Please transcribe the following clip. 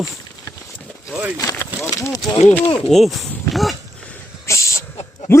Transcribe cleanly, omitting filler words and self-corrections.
Vay. Babu, babu. Of of.